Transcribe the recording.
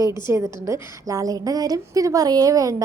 ചെയ്തിട്ടുണ്ട്. ലാലേട്ടന്റെ കാര്യം പിന്നെ പറയേ വേണ്ട.